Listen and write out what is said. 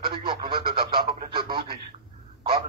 Radio presenters a saa pɛpɛ sɛ those days. Kwame.